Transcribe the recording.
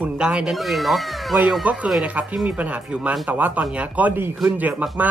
คุณได้นั่นเองเนาะไวโอก็เคยนะครับที่มีปัญหาผิวมันแต่ว่าตอนนี้ก็ดีขึ้นเยอะมากๆ